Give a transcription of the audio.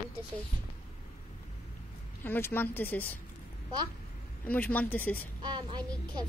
This is. How much mantises? What? How much mantises? I need kill.